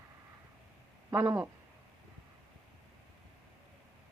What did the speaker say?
మనము.